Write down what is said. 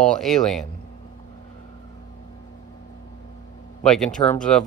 alien. Like, in terms of,